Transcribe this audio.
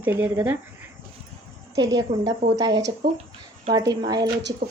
తెలియదు కదా? తెలియకుండా పోతాయా చెప్పు? వాటి మాయలో చిక్కు.